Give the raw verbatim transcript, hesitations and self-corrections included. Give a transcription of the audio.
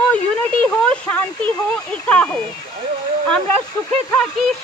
Unity হো, শান্তি হো, একা হো, আমরা সুখে থাকি।